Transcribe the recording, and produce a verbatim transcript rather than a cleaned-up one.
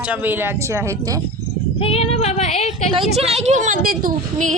च्या वेलाचे आहे ते. हे घे ना बाबा, एक. कैची नाही घेऊ मध्ये तू, मी.